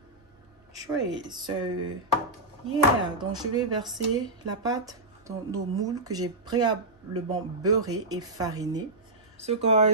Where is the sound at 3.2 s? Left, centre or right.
Centre.